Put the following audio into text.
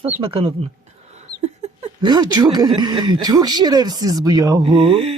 Islatma kanadını. Ya çok çok şerefsiz bu yahu.